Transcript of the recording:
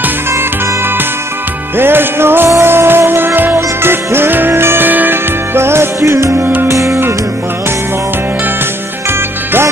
There's nowhere else to turn but you, Him alone.